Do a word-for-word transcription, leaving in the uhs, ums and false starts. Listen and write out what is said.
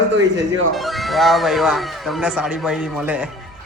છે જો. વાહ ભાઈ વાહ, તમને સાડી ભાઈ મળે.